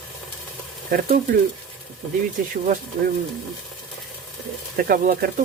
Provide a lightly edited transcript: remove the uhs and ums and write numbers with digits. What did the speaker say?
Картоплю, дивіться, щоб у вас така була картопля.